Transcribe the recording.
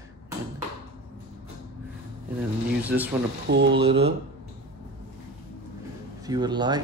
And then use this one to pull it up if you would like.